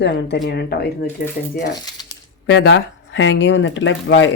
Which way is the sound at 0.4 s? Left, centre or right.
Left.